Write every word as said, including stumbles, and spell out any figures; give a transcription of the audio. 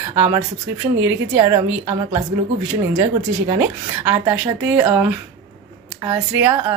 আমার সাবস্ক্রিপশন নিয়ে রেখেছি আর আমি আমার ক্লাসগুলোকেও ভীষণ এনজয় করছি সেখানে। আর তার সাথে শ্রেয়া।